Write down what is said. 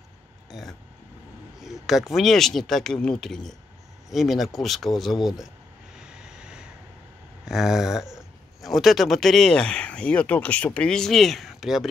Как внешне, так и внутренне. Именно Курского завода. Вот эта батарея, ее только что привезли, приобрели.